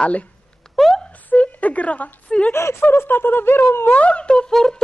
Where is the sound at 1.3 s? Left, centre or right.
Left.